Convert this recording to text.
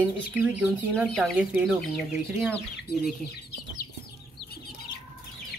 इसकी भी जो सी ना टांगे फेल हो गई हैं, देख रहे हैं आप, ये देखें।